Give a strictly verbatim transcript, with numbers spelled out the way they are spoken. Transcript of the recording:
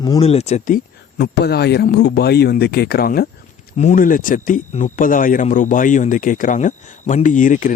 மூணு லட்சத்தி முப்பதாயிரம் ரூபாய் வந்து கேட்குறாங்க. மூணு லட்சத்தி முப்பதாயிரம் ரூபாய் வந்து கேட்குறாங்க. வண்டி இருக்கிற.